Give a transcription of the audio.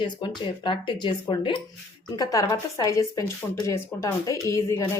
చేసుకొని ప్రాక్టీస్ చేసుకోండి. ఇంకా తర్వాత సైజెస్ పెంచుకుంటూ చేసుకుంటూ ఉంటే ఈజీగానే.